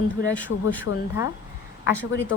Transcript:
বন্ধুরা, শুভ সন্ধ্যা। আশা করি।